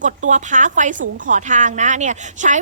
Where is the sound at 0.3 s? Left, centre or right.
Right.